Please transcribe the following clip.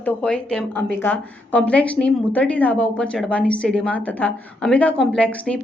હોય તેમ અંબિકા કોમ્પ્લેક્સની મુતરડી ધાબા ઉપર ચડવાની સીડીમાં તથા અંબિકા કોમ્પ્લેક્સની.